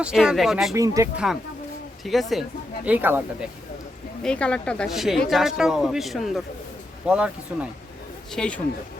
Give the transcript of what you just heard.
এই দেখেন একদম ইনটেক থান, ঠিক আছে? এই কালারটা দেখেন, এই কালারটা দেখেন, এই কালারটাও খুবই সুন্দর, বলার কিছু নাই, সেই সুন্দর।